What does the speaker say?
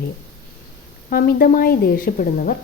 അമിതമായി ദേഷ്യപ്പെടുന്നവർ.